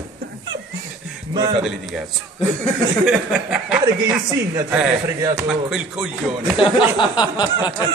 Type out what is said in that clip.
Ma fate litigare. Pare che Insinna ti abbia fregato. Ma quel coglione.